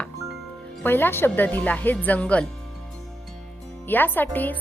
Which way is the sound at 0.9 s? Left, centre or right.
Left.